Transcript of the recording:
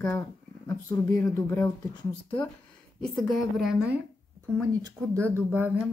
Абсорбира добре от течността. И сега е време по мъничко да добавям.